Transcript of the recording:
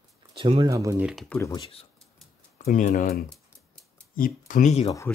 점을 한번 이렇게 뿌려 보시소. 그러면은 이 분위기가 훨씬.